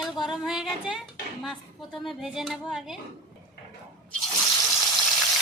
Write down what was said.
তেল গরম হয়ে গেছে, মাছ প্রথমে ভেজে নেব আগে।